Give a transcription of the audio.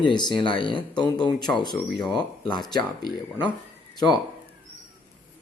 ချိန်ဆင်းလိုက်ရင်336ဆိုပြီးတော့လာကြပေးရပေါ့နော်ဆိုတော့။